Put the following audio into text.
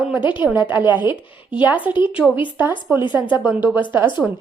मध्ये ठेवण्यात आले आहेत. यासाठी 24 तास पोलिसांचा बंदोबस्त असून.